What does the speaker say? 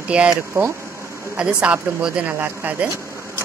இருக்கும், அது சாப்பிடும்போது நல்லா இருக்காது.